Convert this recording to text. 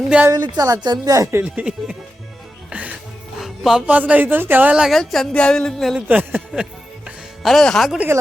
चंदी हवेलीत चला, चंदी हवेली. पप्पाच नाही इथंच ठेवायला लागेल, चंदी हवेलीत नेली तर. अरे, हा कुठे गेला?